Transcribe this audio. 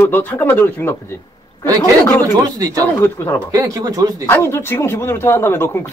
너 잠깐만 들어도 기분 나쁘지? 아니, 걔는 기분 좋을 수도 있잖아. 평생 그거 듣고 살아봐. 걔는 기분 좋을 수도 있어. 아니, 너 지금 기분으로 태어난 다음에 너 그럼 그